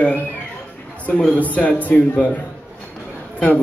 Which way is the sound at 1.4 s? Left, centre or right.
Left.